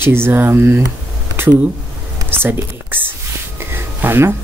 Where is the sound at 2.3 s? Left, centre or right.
Right.